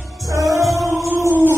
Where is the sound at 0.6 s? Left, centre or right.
Centre.